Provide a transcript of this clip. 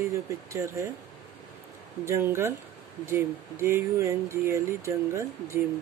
ये जो पिक्चर है jungle gym, JUNGLE jungle gym.